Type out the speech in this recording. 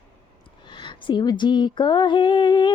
શિવજી કહે.